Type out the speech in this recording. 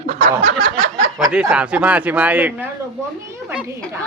อ๋อ วันที่ 35 สิมาอีก แล้วเราบ่มีวันที่